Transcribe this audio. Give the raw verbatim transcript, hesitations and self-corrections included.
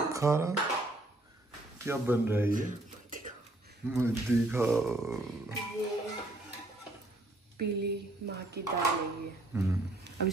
खाना क्या बन रहा है ये? दिखाओ। ये पीली माँ की दाल है ये। हम्म। अभी।